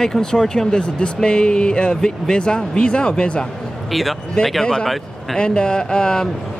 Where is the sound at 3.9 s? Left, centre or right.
Centre.